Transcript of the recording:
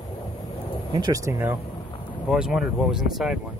Interesting though. I've always wondered what was inside one.